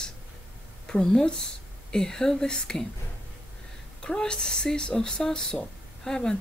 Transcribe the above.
Promotes a healthy skin. Crushed seeds of soursop have